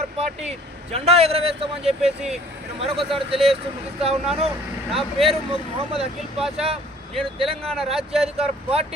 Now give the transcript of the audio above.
Party జెండా ఎగరవేస్తామని చెప్పేసి నేను మరొకసారి తెలియజేస్తూ ముగిస్తా ఉన్నాను. నా పేరు మొహమ్మద్ అఖిల్ పాషా. నేను తెలంగాణ రాజ్యాధికార పార్టీ.